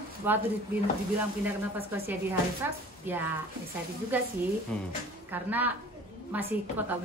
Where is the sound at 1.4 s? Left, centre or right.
Centre.